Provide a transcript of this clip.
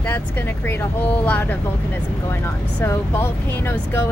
That's going to create a whole lot of volcanism going on. So volcanoes go